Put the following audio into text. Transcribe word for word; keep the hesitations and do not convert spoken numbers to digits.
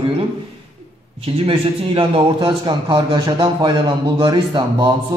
İkinci Meşrutiyet'in ilanında ortaya çıkan kargaşadan faydalanan Bulgaristan bağımsız.